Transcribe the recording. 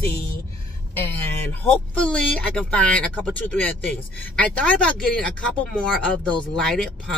And hopefully I can find a couple, 2, 3 other things. I thought about getting a couple more of those lighted pumpkins.